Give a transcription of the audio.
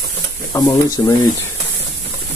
А малеча навіть.